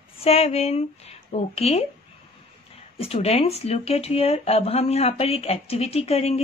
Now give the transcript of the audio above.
7. Okay students, look at here. अब हम यहाँ पर एक एक्टिविटी करेंगे।